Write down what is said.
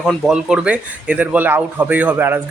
যখন বল করবে এদের বলে আউট হবেই হবে। আর আজকে।